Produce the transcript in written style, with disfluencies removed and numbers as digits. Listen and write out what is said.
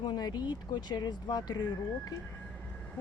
Вона рідко, через 2-3 роки.